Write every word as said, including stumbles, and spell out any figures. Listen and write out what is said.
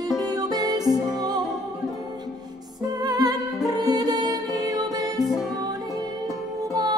Mio bel sole, sempre del mio bel sole.